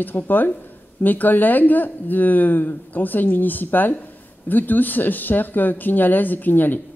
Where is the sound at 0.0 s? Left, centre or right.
Left.